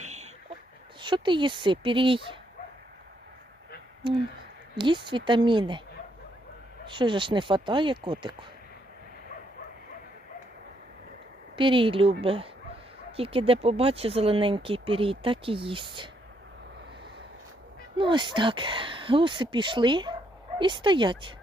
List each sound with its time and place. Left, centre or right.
0.0 s a sound: right
1.0 s speech: centre
4.8 s speech: centre
6.8 s speech: centre
11.5 s speech: right
17.9 s speech: centre